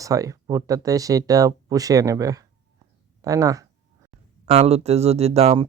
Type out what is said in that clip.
হয়, ভুট্টাতে সেটা পুষিয়ে নেবে, তাই না? আলুতে যদি দাম।